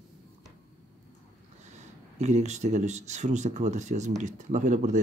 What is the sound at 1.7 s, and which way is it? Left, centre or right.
Speech, right.